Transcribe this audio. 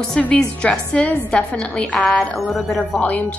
Most of these dresses definitely add a little bit of volume to